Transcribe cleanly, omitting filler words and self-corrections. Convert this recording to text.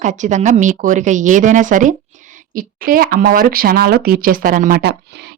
ఖచ్చితంగా మీ కోరిక ఏదైనా సరే ఇట్లే అమ్మవారు క్షణాల్లో తీర్చేస్తారనమాట.